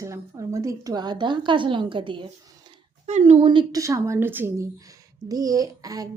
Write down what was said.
ওর মধ্যে একটু আদা, কাঁচা লঙ্কা দিয়ে আর নুন, একটু সামান্য চিনি দিয়ে।